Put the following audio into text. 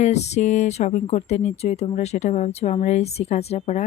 এসছি শপিং করতে, নিশ্চয়ই তোমরা সেটা ভাবছো। আমরা এসেছি কাঁচরাপাড়া।